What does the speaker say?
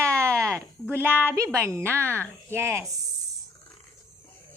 ಗುಲಾಬಿ ಬಣ್ಣ. ಎಸ್.